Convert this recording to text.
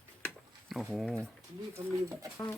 โอ้โห นี่เขามี